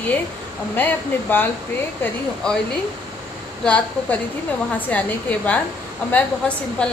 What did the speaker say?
ये और मैं अपने बाल पे करी हूँ ऑयलिंग, रात को करी थी मैं वहाँ से आने के बाद। और मैं बहुत सिंपल।